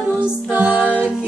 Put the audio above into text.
Nostalgia.